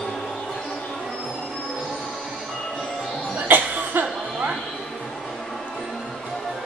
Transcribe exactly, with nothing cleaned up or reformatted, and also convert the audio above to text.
One more.